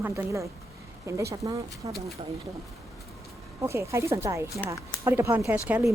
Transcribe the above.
ภัณฑ์ตัวนี้เลย เห็นได้ชัดมากภาพยังต่อยทุกคน โอเค ใครที่สนใจนะคะ ผลิตภัณฑ์ Cash Cat.